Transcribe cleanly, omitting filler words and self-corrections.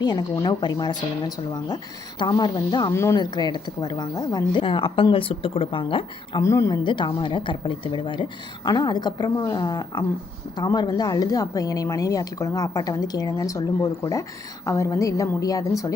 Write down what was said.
எனக்கு உணவு பரிமாற சொல்லுங்கன்னு சொல்லுவாங்க. தாமார் வந்து அம்னோன் இருக்கிற இடத்துக்கு வருவாங்க. வந்து அப்பங்கள் சுட்டு கொடுப்பாங்க. அம்னோன் வந்து தாமாரை கற்பழித்து விடுவார். ஆனால் அதுக்கப்புறமா தாமார் வந்து அழுது அப்போ என்னை மனைவி ஆக்கிக் கொள்ளுங்க, அப்பாட்ட வந்து கேளுங்கன்னு சொல்லும்போது கூட அவர் வந்து இல்லை முடியாதுன்னு சொல்லி.